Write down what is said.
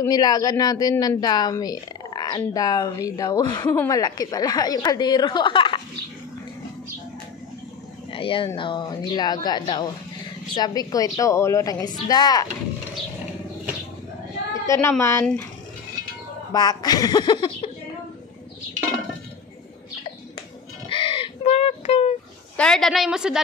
Nilaga natin ng dami. Ang dami daw. Malaki pala yung kaldero. Ayan, oh, nilaga daw. Sabi ko ito, ulo ng isda. Ito naman, baka. Baka. Third, ano yung sa?